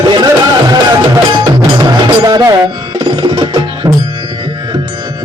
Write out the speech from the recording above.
दिन रात. बाबा.